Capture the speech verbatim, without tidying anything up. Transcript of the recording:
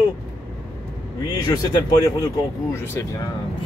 Oui, je sais, t'aimes pas les Renault Kangoo, je sais bien.